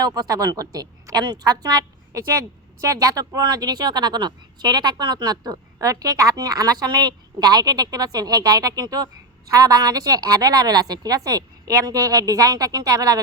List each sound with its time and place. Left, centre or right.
0.0 s a woman's voice: right
2.8 s a woman's voice: right